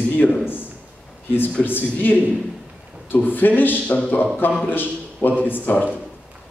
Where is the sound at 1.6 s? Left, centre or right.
Left.